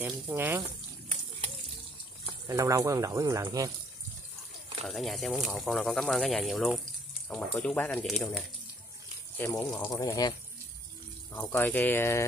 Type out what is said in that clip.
Xem ngán. Lâu lâu có đổi một lần ha. Rồi cả nhà xem ủng hộ con là con cảm ơn cả nhà nhiều luôn. Ông bà cô chú bác anh chị đồ nè, xem ủng hộ con cả nhà ha. Hộ coi cái.